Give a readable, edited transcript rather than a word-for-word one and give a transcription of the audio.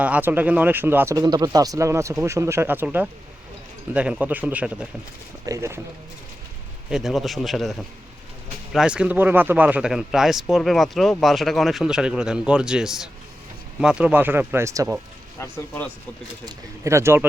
আঁচলটা কিন্তু অনেক সুন্দর, আঁচলটা কিন্তু আপনার তারসেল লাগানো আছে, খুবই সুন্দর আঁচলটা দেখেন, কত সুন্দর শাড়িটা দেখেন। এই দেখেন, এই দেখেন কত সুন্দর শাড়িটা দেখেন। প্রাইস কিন্তু পড়বে মাত্র 1200। দেখেন প্রাইস পড়বে মাত্র 1200 টাকা। অনেক সুন্দর শাড়িগুলো দেখেন, গর্জিয়াস, মাত্র 1200 টাকা প্রাইস। চাপাও। টার্সেল করা আছে প্রত্যেকটা শাড়িতে। এটা জলপাই।